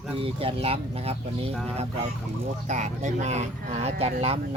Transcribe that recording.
ดีอาจารย์ล้ำนะครับ วันนี้นะครับเราถือโอกาสได้มาหาอาจารย์ล้ำ